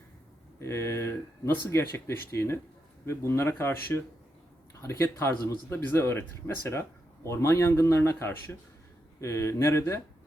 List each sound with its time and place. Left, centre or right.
0.6 s speech: left